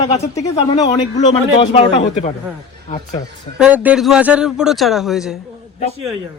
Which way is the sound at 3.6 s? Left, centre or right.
Centre.